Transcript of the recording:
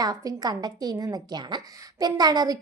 Staffing conduct ചെയ്യുന്നതെന്നൊക്കെയാണ്. അപ്പോൾ എന്താണ്?